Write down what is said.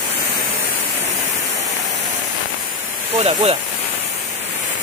过来过来。